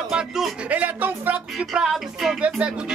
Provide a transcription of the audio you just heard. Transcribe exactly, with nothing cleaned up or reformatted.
Pra tu, ele é tão fraco que pra absorver pega o do